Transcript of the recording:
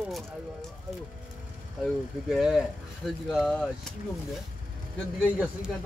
아유, 아유, 아유, 아유, 그게 할아버지가 힘이 없네. 그냥 네가 이겼으니까.